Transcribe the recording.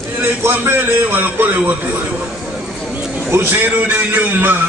Mbele kwa mbele, walokole wote, usirudi nyuma.